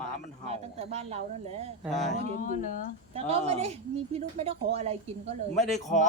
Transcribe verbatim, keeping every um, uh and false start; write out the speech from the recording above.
มามันเห่า มาตั้งแต่บ้านเรานั่นแหละ ใช่ ก็เห็นอยู่ อ๋อเหรอ แต่ก็ไม่ได้มีพิรุธไม่ได้ขออะไรกินก็เลย ไม่ได้ขอ